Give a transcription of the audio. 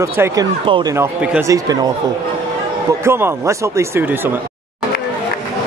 I've taken Bowden off because he's been awful. But come on, let's hope these two do something.